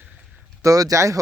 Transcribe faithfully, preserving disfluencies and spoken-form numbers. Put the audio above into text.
তো যাই হোক।